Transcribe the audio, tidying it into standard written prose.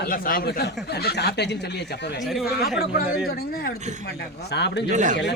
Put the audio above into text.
அந்த சாப்பிட்டாச்சுன்னு சொல்லியாச்சு அப்பவே. சாப்பிடக்கூடாதுன்னு சொன்னீங்கன்னா எடுத்துக்க மாட்டாங்க. சாப்பிடுன்னு சொல்லி.